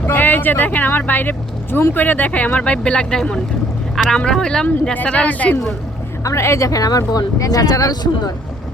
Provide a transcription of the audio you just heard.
এই যে দেখেন আমার বাইরে জুম করে দেখাই, আমার ভাই ব্ল্যাক ডায়মন্ড, আর আমরা হইলাম ন্যাচারাল সুন্দর। আমরা এই দেখেন আমার বোন ন্যাচারাল সুন্দর।